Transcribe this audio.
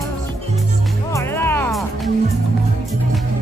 Oh là là.